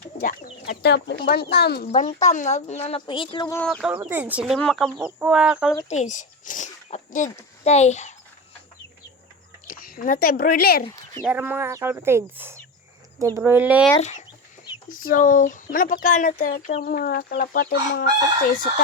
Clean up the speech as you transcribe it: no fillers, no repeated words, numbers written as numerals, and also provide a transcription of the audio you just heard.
Ya, ito pong bantam, bantam na po itlog, mga kalapatids. Lima ka buok, mga kalapatids. Update tay. Natay broiler. Dara, mga kalapatids. The broiler. So, manapaka na tayo itong mga kalapatid, mga kalapatids.